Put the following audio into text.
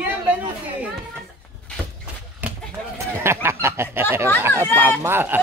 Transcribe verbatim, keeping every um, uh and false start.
Pamada.